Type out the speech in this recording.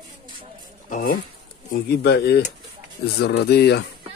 اهو. ونجيب بقى إيه الزراديه.